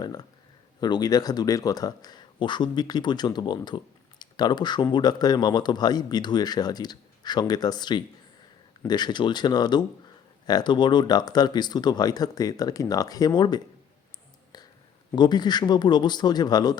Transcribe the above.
না। রোগী দেখা দূরের কথা, ওষুধ বিক্রি পর্যন্ত বন্ধ। তার উপর শম্ভু ডাক্তারের মামাতো ভাই বিধু এসে হাজির, সঙ্গে তার স্ত্রী। দেশে চলছে না আদৌ। এত বড় ডাক্তার পিস্তুত ভাই থাকতে তারা কি না খেয়ে মরবে? গোপীকৃষ্ণবাবুর অবস্থাও যে ভালো।